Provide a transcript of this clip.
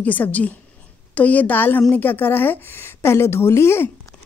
की सब्ज़ी। तो ये दाल हमने क्या करा है, पहले धो ली है।